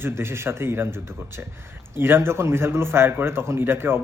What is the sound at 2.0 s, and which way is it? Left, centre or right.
A man's voice, right.